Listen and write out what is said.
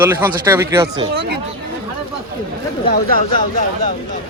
40-50 টাকা বিক্রি হচ্ছে। যাও যাও যাও যাও যাও।